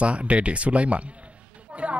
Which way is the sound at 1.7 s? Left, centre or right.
Right.